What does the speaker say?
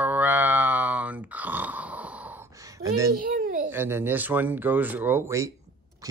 Around. And then this one goes, oh, wait.